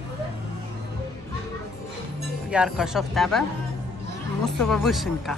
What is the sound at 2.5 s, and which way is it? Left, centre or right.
Speech, centre.